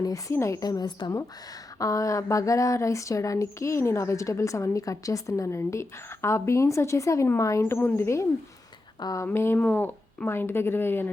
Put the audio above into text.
అనేసి night time వేస్తాము. Bagara rice చేయడానికి నేను ఆ వెజిటేబుల్స్ అవన్నీ కట్ చేస్తున్నానండి. ఆ బీన్స్ వచ్చేసి అవి మా ఇంటి ముందువి, మేము మా ఇంటి దగ్గర.